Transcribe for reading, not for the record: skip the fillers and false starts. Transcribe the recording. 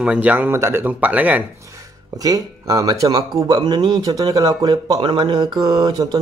Memanjang, memang tak ada tempat lah kan. Okey, macam aku buat benda ni, contohnya kalau aku lepak mana-mana ke, contohnya.